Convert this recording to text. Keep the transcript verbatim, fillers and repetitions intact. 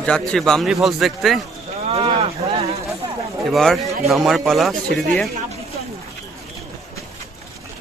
যাচ্ছি বামনি ফলস দেখতে। এবার নামার পালা সিঁড়ি দিয়ে।